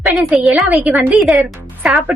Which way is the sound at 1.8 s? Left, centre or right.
Centre.